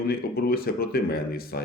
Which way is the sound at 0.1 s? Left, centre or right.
Left.